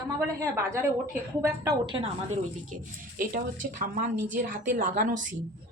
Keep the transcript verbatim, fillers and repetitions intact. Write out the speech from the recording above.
ঠাম্মা বলে হ্যাঁ বাজারে ওঠে, খুব একটা ওঠে না আমাদের ওইদিকে। এটা হচ্ছে ঠাম্মার নিজের হাতে লাগানো সিম।